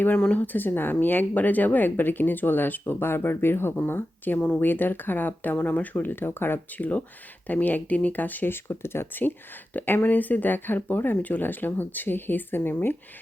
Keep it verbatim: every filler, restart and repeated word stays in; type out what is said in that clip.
এবার মনে হচ্ছে যে না, আমি একবারে যাব, একবারে কিনে চলে আসবো, বারবার বের হব না। যেমন ওয়েদার খারাপ, তেমন আমার শরীরটাও খারাপ ছিল, তাই আমি একদিনই কাজ শেষ করতে চাচ্ছি। তো এমএনএসে দেখার পর আমি চলে আসলাম হচ্ছে হেসেনেমে।